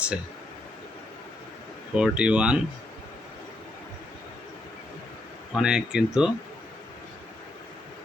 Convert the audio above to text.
41, অনেক কিন্তু।